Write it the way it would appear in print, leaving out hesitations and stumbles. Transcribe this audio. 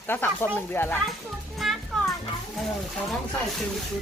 จะ3 ขวบ 1 เดือนละ เอาชุดมาก่อน เออเขาต้องใส่เป็นชุด